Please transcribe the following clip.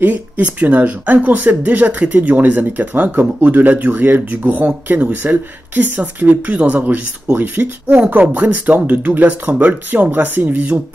Et espionnage. Un concept déjà traité durant les années 80 comme Au-delà du réel du grand Ken Russell qui s'inscrivait plus dans un registre horrifique, ou encore Brainstorm de Douglas Trumbull qui embrassait une vision